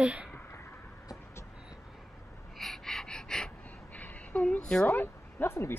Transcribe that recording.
You alright? Nothing to be